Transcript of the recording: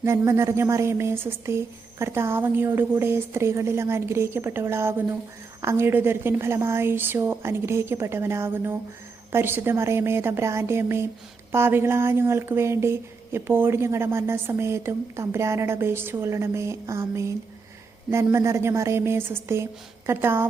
നന്മ നിറഞ്ഞ മറിയമേ സ്വസ്തി, കർത്താവ് അങ്ങയോടുകൂടെ സ്ത്രീകളിൽ അങ്ങ് അനുഗ്രഹിക്കപ്പെട്ടവളാകുന്നു. അങ്ങയുടെ ഉദരത്തിൻ ഫലമായി ഈശോ അനുഗ്രഹിക്കപ്പെട്ടവനാകുന്നു. പരിശുദ്ധ മറിയമേ തമ്പുരാന്റെ അമ്മേ, പാപികളായ ഞങ്ങൾക്ക് വേണ്ടി എപ്പോഴും ഞങ്ങളുടെ മരണസമയത്തും തമ്പുരാനോട് അപേക്ഷിച്ചു കൊള്ളണമേ. ആമേൻ. നന്മ നിറഞ്ഞ മറിയമേ സ്വസ്തി, കർത്താവ്.